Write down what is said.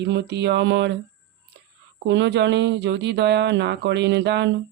মতি অমর। কোনো জনে যদি দয়া না করেন দান।